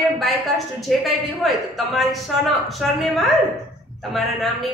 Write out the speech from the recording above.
By cast જે કંઈ બી હોય તો તમારી સરનેમ આવે ને, તમારા નામની.